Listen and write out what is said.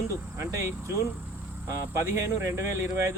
ముందు అంటే జూన్ 15, 2025.